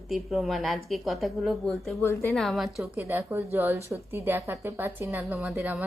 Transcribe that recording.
প্রমাণ। আজকে কথাগুলো বলতে বলতে না আমার চোখে দেখো জল, সত্যি দেখাতে পারছি না তোমাদের। আমার।